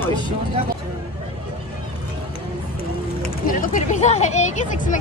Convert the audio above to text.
मेरे को फिर भी एक ही सिक्स में।